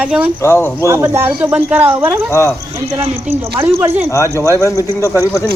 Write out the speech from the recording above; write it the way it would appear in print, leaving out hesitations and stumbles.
આગેવાન. હા, બોલો. આપણે દારૂ તો બંધ કરાવો, બરાબર? હા. એમ પેલા મીટિંગ જમાડવી પડશે ને. હા, જમાઈ ભાઈ, મીટિંગ તો કરવી પડશે.